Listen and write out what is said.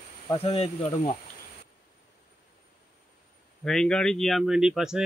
പശ തേച്ച് തുടങ്ങുക. റെയിൻ ഗാർഡ് ചെയ്യാൻ വേണ്ടി പശ.